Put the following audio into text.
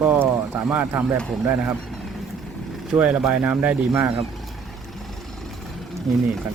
ก็สามารถทำแบบผมได้นะครับ ช่วยระบายน้ำได้ดีมากครับ นี่สัง